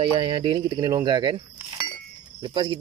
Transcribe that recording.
Yang ada ni kita kena longgarkan. Lepas kita